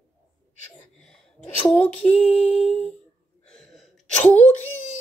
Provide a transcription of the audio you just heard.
Çok iyi. Çok iyi.